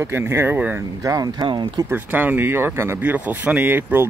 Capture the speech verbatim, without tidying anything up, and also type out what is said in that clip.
Looking here, we're in downtown Cooperstown, New York on a beautiful sunny April